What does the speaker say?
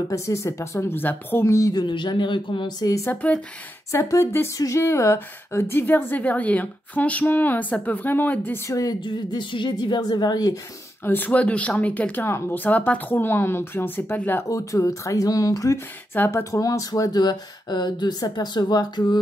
Le passé, cette personne vous a promis de ne jamais recommencer. Ça peut être des sujets divers et variés. Hein. Franchement, ça peut vraiment être des sujets divers et variés. Soit de charmer quelqu'un, bon, ça va pas trop loin non plus, hein, c'est pas de la haute trahison non plus, ça va pas trop loin, soit de s'apercevoir que